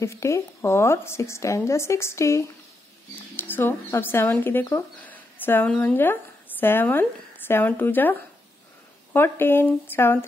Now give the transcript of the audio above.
54, 6 10 जा 60। सो अब 7 की देखो, 7 1 जा 7, 7 2 जा 14, 7।